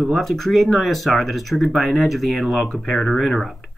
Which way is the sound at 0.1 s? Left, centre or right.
Centre.